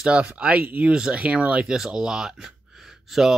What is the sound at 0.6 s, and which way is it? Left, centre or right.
Speech, right.